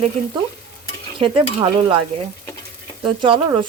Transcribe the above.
কিন্তু খেতে ভালো লাগে। তো চলো।